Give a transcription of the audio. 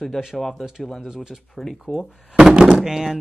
It does show off those two lenses, which is pretty cool. And